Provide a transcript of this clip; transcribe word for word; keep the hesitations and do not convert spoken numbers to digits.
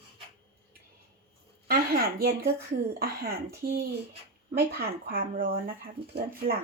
อาหารเย็นก็คืออาหารที่ไม่ผ่านความร้อนนะคะเพื่อนฝรั่ง